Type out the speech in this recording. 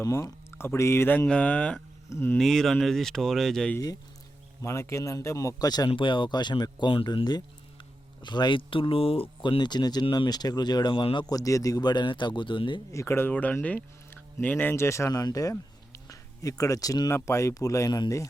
అప్పుడు ఈ విధంగా నీరు అనేది స్టోరేజ్ అయ్యి మనకేంటంటే మొక్క చనిపోయే అవకాశం ఎక్కువ ఉంటుంది. రైతులు కొన్ని చిన్న చిన్న మిస్టేక్లు చేయడం వలన కొద్దిగా దిగుబడి అనేది తగ్గుతుంది. ఇక్కడ చూడండి, నేనేం చేశానంటే ఇక్కడ చిన్న పైపు లైన్ అండి.